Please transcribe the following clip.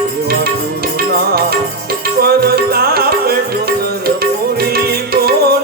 એવા ગુરુના પરતાપ ડુંગરપુરી.